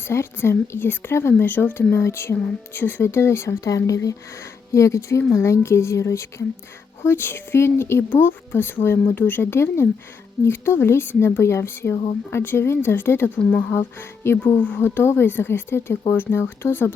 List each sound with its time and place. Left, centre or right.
0.1 s speech: left
14.8 s speech: left